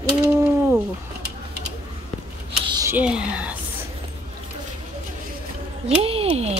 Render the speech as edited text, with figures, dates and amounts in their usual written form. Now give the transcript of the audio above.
Ooh. Yes. Yay.